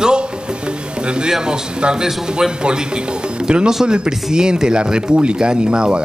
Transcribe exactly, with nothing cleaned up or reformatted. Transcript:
No, tendríamos tal vez un buen político. Pero no solo el presidente de la República ha animado a